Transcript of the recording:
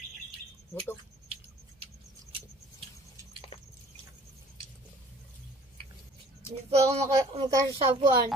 Buto. Hindi po ako magkasasabuan.